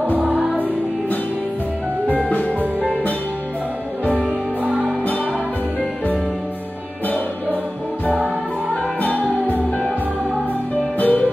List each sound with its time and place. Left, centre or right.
2.0 s music: left
4.6 s music: right
9.0 s music: left
11.0 s music: left